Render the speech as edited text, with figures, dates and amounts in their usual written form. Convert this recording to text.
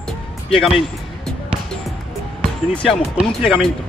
Piegamenti. Iniziamo con un piegamento.